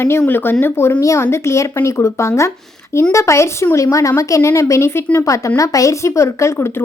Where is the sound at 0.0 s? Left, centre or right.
Left.